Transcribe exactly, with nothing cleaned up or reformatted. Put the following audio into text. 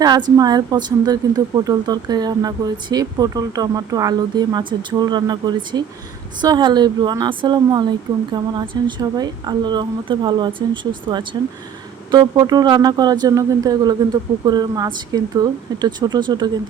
আজ মায়ের পছন্দের কিন্তু পটল তরকারি রান্না করেছি। পটল, টমেটো, আলু দিয়ে মাছের ঝোল রান্না করেছি। So hello everyone, আসসালামু আলাইকুম। কেমন আছেন সবাই? আল্লাহর রহমতে ভালো আছেন, সুস্থ আছেন। তো পটল রান্না করার জন্য কিন্তু এগুলো কিন্তু পুকুরের মাছ, কিন্তু একটু ছোট ছোট কিন্তু।